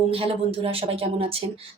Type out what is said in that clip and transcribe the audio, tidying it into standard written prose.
Hello বন্ধুরা, সবাই কেমন আছেন?